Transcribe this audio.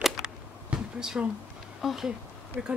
I pressed wrong. Oh. Okay, recording.